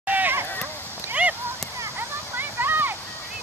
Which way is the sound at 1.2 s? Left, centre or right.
Centre.